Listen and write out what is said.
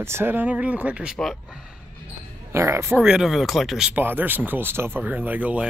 Let's head on over to the collector spot. All right, before we head over to the collector spot, there's some cool stuff over here in Legoland.